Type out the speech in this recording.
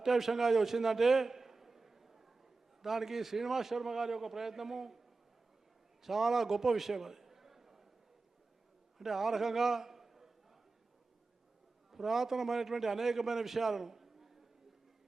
పాఠ్యాంశంగా ఇది వచ్చిందంటే దానికి శ్రీనివాస్ శర్మ గారి యొక్క ప్రయత్నము చాలా గొప్ప విషయం అది. అంటే ఆ రకంగా పురాతనమైనటువంటి అనేకమైన విషయాలను.